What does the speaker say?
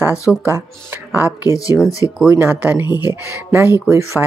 का आपके जीवन से कोई नाता नहीं है, ना ही कोई।